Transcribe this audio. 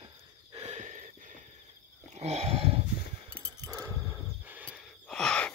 Oh.